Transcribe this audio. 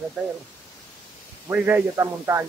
Muy bella esta montaña.